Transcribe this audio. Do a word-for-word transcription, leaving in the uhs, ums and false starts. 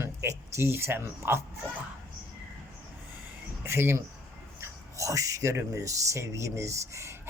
Ettiysem affola. Efendim, hoşgörümüz, sevgimiz.